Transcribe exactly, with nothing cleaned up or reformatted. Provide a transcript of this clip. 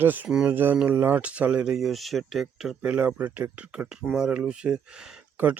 સરસ મજાનો લાટ ચાલી રહ્યો છે. ટ્રેક્ટર પહેલાં આપણે ટ્રેક્ટર કટર મારેલું છે. કટર.